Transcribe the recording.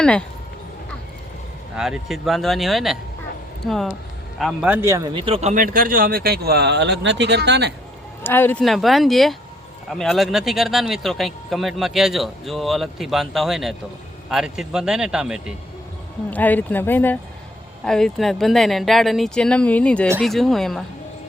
ને. આ રીતથી જ બાંધવાની હોય ને? હા. આમ બાંધીએ અમે. મિત્રો, કમેન્ટ કરજો, અમે કંઈક અલગ નથી કરતા ને? આવી રીતના બાંધીએ. અમે અલગ નથી કરતા ને મિત્રો? કંઈક કમેન્ટમાં કહેજો, જો અલગથી બાંધતા હોય ને તો. આ રીતથી જ બંધાય ને ટામેટી? આવી રીતના બાંધ્યા, આવી રીતના બંધાય ને ડાળ નીચે નમવી નહીં જોઈએ. બીજું શું એમાં?